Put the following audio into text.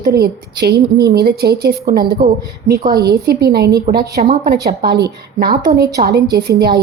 చేయి మీ మీద చేయి చేసుకున్నందుకు మీకు ఆ ఏసీపీ నైని కూడా క్షమాపణ చెప్పాలి. నాతోనే ఛాలెంజ్ చేసింది ఆ.